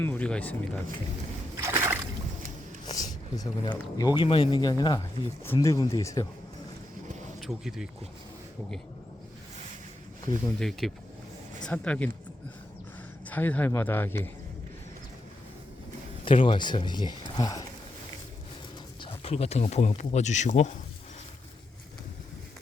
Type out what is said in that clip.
무리가 있습니다. 이렇게. 그래서 그냥 여기만 있는 게 아니라 이게 군데군데 있어요. 저기도 있고 여기. 그리고 이제 이렇게 산딸기 사이사이마다 이게 들어가 있어요. 이게. 자, 풀 같은 거 보면 뽑아주시고.